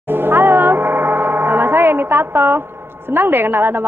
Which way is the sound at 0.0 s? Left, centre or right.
Right.